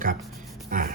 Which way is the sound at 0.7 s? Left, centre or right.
Right.